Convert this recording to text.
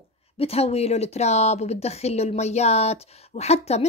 بتهوي له التراب وبتدخل له الميات، وحتى من.